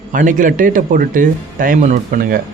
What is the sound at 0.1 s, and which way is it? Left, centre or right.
Speech, right.